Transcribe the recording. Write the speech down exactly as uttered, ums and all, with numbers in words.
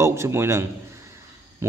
បូកជាមួយនឹង